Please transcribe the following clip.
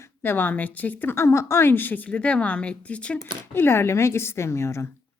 Devam edecektim ama aynı şekilde devam ettiği için ilerlemek istemiyorum.